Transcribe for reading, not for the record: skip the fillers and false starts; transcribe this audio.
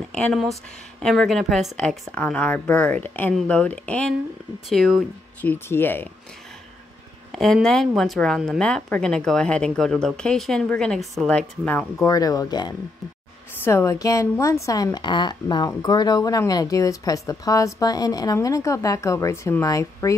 Animals, and we're going to press X on our bird and load in to GTA. And then once we're on the map, we're going to go ahead and go to location. We're going to select Mount Gordo again. So again, once I'm at Mount Gordo, what I'm going to do is press the pause button, and I'm going to go back over to my free